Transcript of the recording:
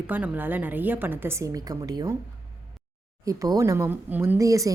நம்மளால் நிறைய பணத்தை சேமிக்க முடியும். இப்போது நம்ம முந்தைய.